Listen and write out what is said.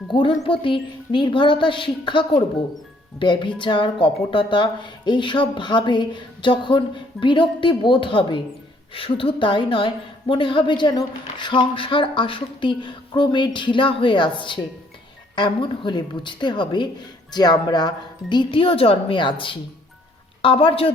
গুরুর প্রতি নির্ভরতা শিক্ষা করব। ব্যভিচার, কপটতা এইসব ভাবে যখন বিরক্তি বোধ হবে, শুধু তাই নয়, মনে হবে যেন সংসার আসক্তি ক্রমে ঢিলা হয়ে আসছে, এমন হলে বুঝতে হবে যে আমরা দ্বিতীয় জন্মে আছি। আবার যদি